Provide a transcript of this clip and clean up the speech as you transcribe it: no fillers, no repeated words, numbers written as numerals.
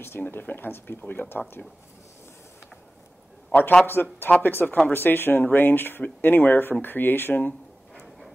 Interesting, the different kinds of people we got to talk to. Our topics of conversation ranged anywhere from creation